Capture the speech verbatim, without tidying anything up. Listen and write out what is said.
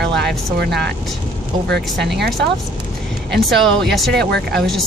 Our lives so we're not overextending ourselves. And so yesterday at work, I was just